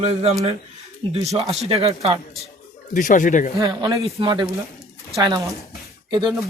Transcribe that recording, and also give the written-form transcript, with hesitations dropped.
আপনার 280 টাকার কাঠ। 280 টাকা। হ্যাঁ, অনেক স্মার্ট এগুলো, চায়না মাল। এই ধরনের।